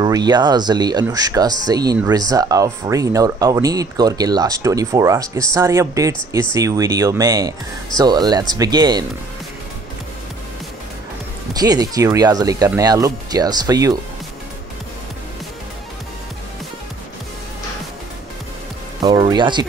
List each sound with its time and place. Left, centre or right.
0.0 s speech: centre
11.5 s speech: centre
18.9 s speech: centre